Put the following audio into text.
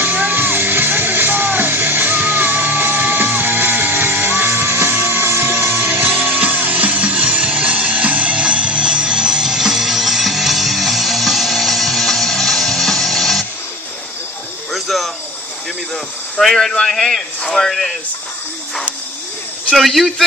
Where's the... Give me the... Right here in my hands is where it is. So you think.